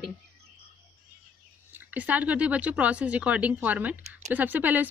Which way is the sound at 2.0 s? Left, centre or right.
Right.